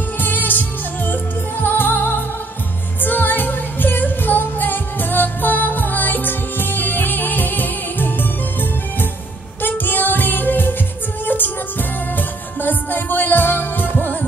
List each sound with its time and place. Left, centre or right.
0.2 s music: left